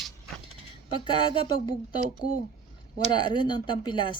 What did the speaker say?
Pagkaaga pagbugtaw ko, wara run ang tampilasan.